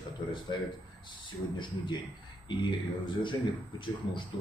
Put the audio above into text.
Которые ставит сегодняшний день. И в завершение подчеркну, что